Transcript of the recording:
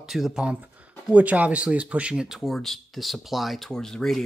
To the pump, which obviously is pushing it towards the supply, towards the radiator.